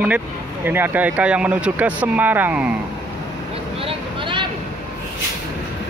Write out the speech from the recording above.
Menit ini ada Eka yang menuju ke Semarang.